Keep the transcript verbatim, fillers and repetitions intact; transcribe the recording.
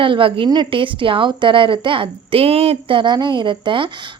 ಅಲ್ವಾ ಗಿಣ್ಣು ಟೇಸ್ಟ್ ಯಾವ ಥರ ಇರುತ್ತೆ ಅದೇ ಥರನೇ ಇರುತ್ತೆ.